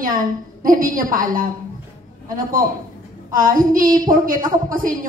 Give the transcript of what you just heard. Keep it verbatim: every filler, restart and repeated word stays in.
Yan na hindi niyo pa alam. Ano po, ah, hindi porket ako po kasi.